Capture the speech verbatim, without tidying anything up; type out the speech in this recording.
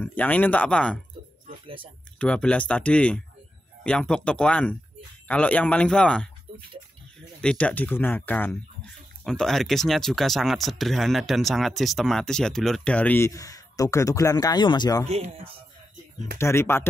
Yang ini untuk apa? dua belasan. dua belas tadi. Yang box tokoan. Kalau yang paling bawah tidak digunakan. Untuk hardcase-nya juga sangat sederhana dan sangat sistematis ya dulur, dari tugel-tugelan kayu Mas ya. Daripada